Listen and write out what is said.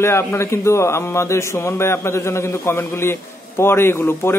আপনারা কিন্তু আমাদের সুমন ভাই আপনাদের জন্য কিন্তু কমেন্টগুলি পরে এগুলো পড়ে।